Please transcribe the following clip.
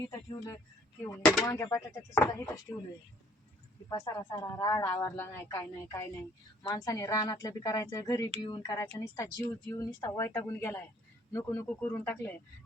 इथं ठेवलं की वांग्या बटाट्याचं सुद्धा इथंच ठेवलंय. ती पसारा सारा राड आवरला नाही, काय नाही काय नाही. माणसाने रानातलं बी करायचं, घरी बी येऊन करायचं, नुसता जीव जीव नुसता वैतागून गेलाय. नको नको करून टाकलंय.